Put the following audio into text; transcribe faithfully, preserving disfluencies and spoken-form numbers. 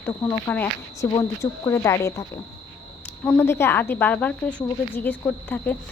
তখন ওখানে শিবন্তী চুপ করে দাঁড়িয়ে থাকে। অন্যদিকে আদি বারবার করে শুভকে জিজ্ঞেস করতে থাকে।